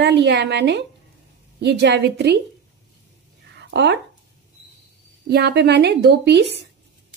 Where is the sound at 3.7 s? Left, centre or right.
Right.